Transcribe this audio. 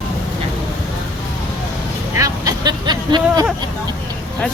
เอา